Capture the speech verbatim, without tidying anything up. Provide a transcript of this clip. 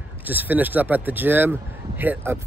Just finished up at the gym, hit a